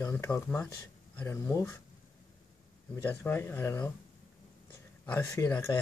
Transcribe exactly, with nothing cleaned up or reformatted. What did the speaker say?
Don't talk much. I don't move. Maybe that's why, I don't know. I feel like I